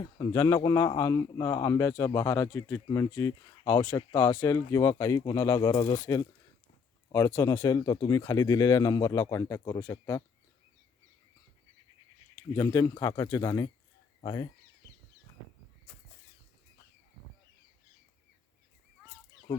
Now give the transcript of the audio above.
ज्यांना कोणा आंब्याच्या बहाराची ट्रीटमेंटची आवश्यकता असेल किंवा काही कोणाला गरज असेल, अडचण असेल, तर तुम्ही खाली दिलेल्या नंबरला कॉन्टॅक्ट करू शकता. जेमतेम खाकाचे दाणे आहे. खूप.